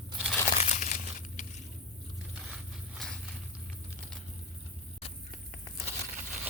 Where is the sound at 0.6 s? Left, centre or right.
Left.